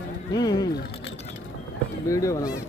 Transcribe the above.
Video बनाओ।